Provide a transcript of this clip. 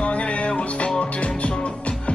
And it was forked in two.